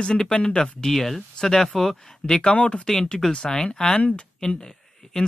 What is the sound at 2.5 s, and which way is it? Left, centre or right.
Speech, left.